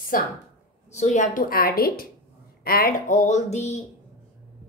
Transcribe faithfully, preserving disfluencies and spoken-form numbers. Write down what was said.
Sum. So you have to add it, add all the